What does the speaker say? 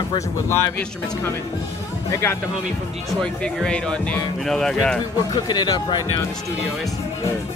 Version with live instruments coming. I got the homie from Detroit Figure 8 on there. We know that guy. We're cooking it up right now in the studio. It's